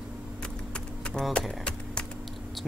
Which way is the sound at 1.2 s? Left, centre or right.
Centre.